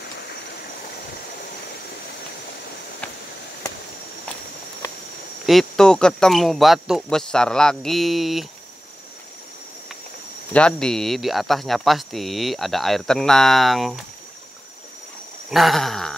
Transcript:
Itu ketemu batu besar lagi. Jadi di atasnya pasti ada air tenang. Nah,